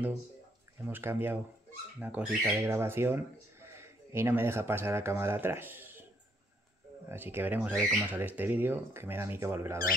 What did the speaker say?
Hemos cambiado una cosita de grabación y no me deja pasar la cámara atrás. Así que veremos a ver cómo sale este vídeo, que me da a mí que volver a dar.